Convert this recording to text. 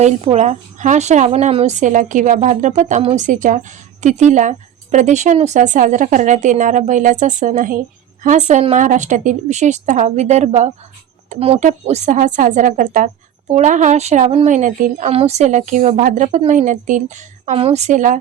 बैलपोळा हा श्रावण अमावस्येला किंवा भाद्रपद अमावस्येच्या तिथीला प्रदेशानुसार साजरा करण्यात येणारा बैलाचा सण आहे. हा सण महाराष्ट्रातील, विशेषतः विदर्भात मोठ्या उत्साहात साजरा करतात. पोळा हा श्रावण महिन्यातील अमावस्येला किंवा भाद्रपद महिन्यातील अमावस्येला.